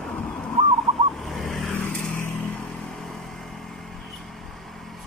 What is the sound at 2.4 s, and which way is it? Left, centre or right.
Vehicle, centre.